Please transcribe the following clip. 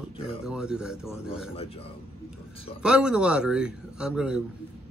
Yeah, don't want to do that. Don't want to do that. My job. That sucks. If I win the lottery, I'm going to.